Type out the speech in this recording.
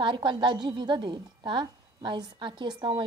E qualidade de vida dele, tá? Mas a questão aí